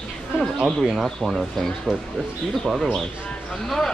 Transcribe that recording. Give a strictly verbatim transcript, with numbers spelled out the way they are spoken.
Kind of ugly in that corner of things, but it's beautiful otherwise.